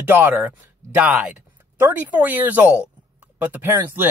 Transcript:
Daughter died, 34 years old, but the parents lived.